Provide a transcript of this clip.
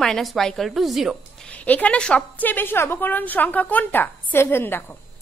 Minus y equal to 0। এখানে সবচেয়ে বেশি অবকলন সংখ্যা কোনটা? 7। দেখো।